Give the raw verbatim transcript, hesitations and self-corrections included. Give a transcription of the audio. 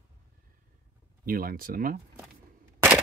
New Line Cinema.